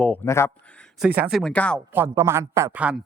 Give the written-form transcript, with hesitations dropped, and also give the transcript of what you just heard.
นะครับ 449,000 ผ่อนประมาณ 8,000